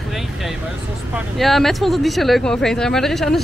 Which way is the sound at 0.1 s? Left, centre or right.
Centre.